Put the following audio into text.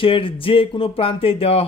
যে কোনো প্রান্তে দেওয়া।